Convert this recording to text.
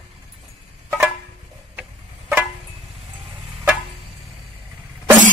(no speech)